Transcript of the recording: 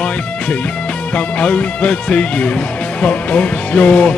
My teeth come over to you, got on your.